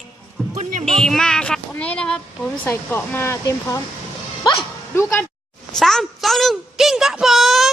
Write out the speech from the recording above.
คุณ ดีมากครับ วันนี้นะครับ ผมใส่เกราะมาเตรียมพร้อม ไปดูกัน 3 2 1กิ้งครับผม